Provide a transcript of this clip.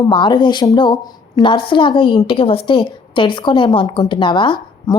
మారువేషంలో నర్సులాగా ఇంటికి వస్తే తెలుసుకోలేము అనుకుంటున్నావా?